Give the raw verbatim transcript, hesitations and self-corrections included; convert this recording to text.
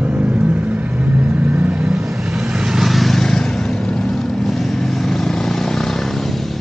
(no speech)